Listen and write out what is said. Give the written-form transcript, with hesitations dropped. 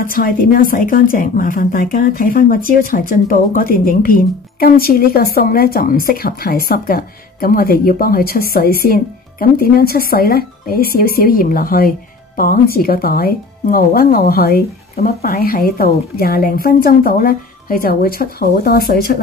菜點樣洗乾淨？麻煩大家睇返個招財進寶嗰段影片。今次呢個餸呢，就唔適合太濕㗎，咁我哋要幫佢出水先。咁點樣出水呢？俾少少鹽落去，綁住個袋，熬一熬佢，咁樣擺喺度20零分鐘到呢，佢就會出好多水出嚟。